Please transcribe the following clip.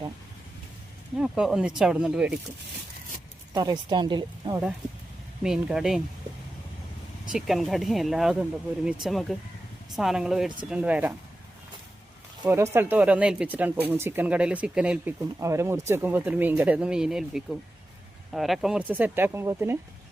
ഞാനൊക്കെ ഒന്നിച്ച് അവിടെ നിന്നിട്ട് മേടിക്കും. തറ സ്റ്റാൻഡിൽ അവിടെ മീൻ കടയും ചിക്കൻ കടയും എല്ലാതും ഉണ്ട്. അപ്പോൾ ഒരുമിച്ച് നമുക്ക് സാധനങ്ങൾ മേടിച്ചിട്ടുണ്ട് വരാം. ഓരോ സ്ഥലത്ത് ഓരോന്ന് ഏൽപ്പിച്ചിട്ടാണ് പോകും. ചിക്കൻ കടയിൽ ചിക്കൻ ഏൽപ്പിക്കും, അവരെ മുറിച്ച് വെക്കുമ്പോഴത്തേന് മീൻ കടയിൽ നിന്ന് മീൻ ഏൽപ്പിക്കും. അവരൊക്കെ മുറിച്ച് സെറ്റാക്കുമ്പോഴത്തേന്.